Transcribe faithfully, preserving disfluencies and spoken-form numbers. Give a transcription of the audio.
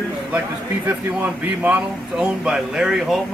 Like this P fifty-one B model. It's owned by Larry Hultman.